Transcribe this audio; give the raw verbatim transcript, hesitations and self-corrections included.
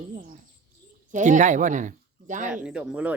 กินได้บ่เนี่ย ได้ นี่ดมมือโลด.